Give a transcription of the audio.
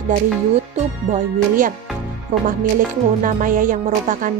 Dari YouTube Boy William. Rumah milik Luna Maya yang merupakan